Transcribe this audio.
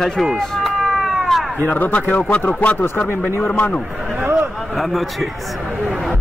Muchachos. Girardota quedó 4-4. Oscar, bienvenido, hermano. Buenas noches.